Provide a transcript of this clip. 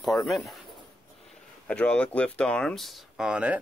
Apartment. Hydraulic lift arms on it.